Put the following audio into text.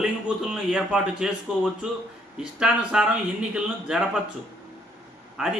Polling బూతులను ఏర్పాటు చేసుకోవచ్చు, ఇష్టానుసారం ఎన్నికలను జరపచ్చు. అది.